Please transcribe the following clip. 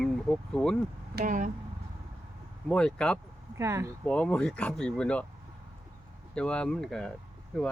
60 ค่ะ ม้อยกลับ ค่ะ บ่ม้อยกลับอีกพุ่นเนาะ แต่ว่ามันก็คือว่